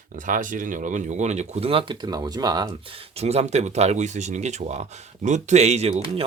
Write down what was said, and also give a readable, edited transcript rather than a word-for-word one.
사실은 여러분 요거는 이제 고등학교 때 나오지만 중3 때부터 알고 있으시는 게 좋아. 루트 a 제곱은요.